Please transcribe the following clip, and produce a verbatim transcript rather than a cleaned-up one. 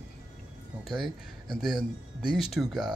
Okay, and then these two guys.